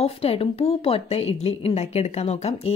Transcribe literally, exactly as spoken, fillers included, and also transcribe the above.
സോഫ്റ്റായിട്ടും പൂ പോലത്തെ ഇഡ്ഡലി ഉണ്ടാക്കിയെടുക്കാൻ നോക്കാം.